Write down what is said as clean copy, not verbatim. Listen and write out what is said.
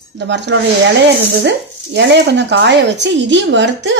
இந்த மரத்தோடைய இலைய இருந்தது, இலைய கொஞ்சம் காய வச்சு இதையும் வறுத்து.